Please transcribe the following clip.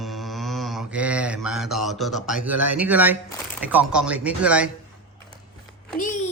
โอเค มาต่อตัวต่อไปคืออะไร นี่คืออะไร ไอ้กล่องเหล็กนี่คืออะไร นี่